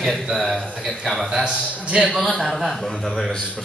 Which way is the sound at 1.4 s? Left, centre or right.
Centre.